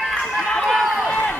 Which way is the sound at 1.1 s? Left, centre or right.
Left.